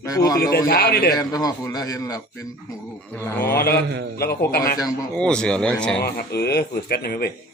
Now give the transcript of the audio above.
ปูตื่นแต่เช้านี่เด้อ แล่นไปฮอดพุ่นแล้วเห็นแล้วเป็นหูลูกเป็นหลาน อ๋อแล้วก็โคกลับมา จังบ่ โอ้เสือเลี้ยงแสง อ๋อครับเออเปิดแฟลชหน่อยไหมเว้ย